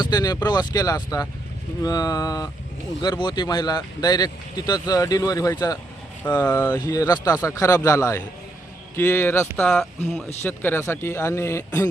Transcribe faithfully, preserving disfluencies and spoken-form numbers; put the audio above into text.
रस्त्याने प्रवास केला असता अं, गर्भवती महिला डायरेक्ट तिथंच डिलिव्हरी व्हायचा अं, ही रस्ता असा खराब झाला आहे की रस्ता शेतकऱ्यासाठी आणि.